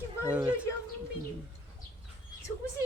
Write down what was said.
Evet. Yavrum benim. Çok mu şey?